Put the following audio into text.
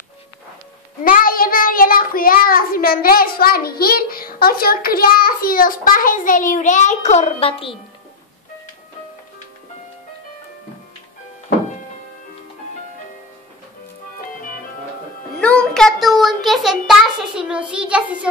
Nadie, nadie la cuidaba sino Andrés, Juan y Gil, 8 criadas y 2 pajes de librea y corbatín. Nunca tuvo en qué sentarse sino sillas y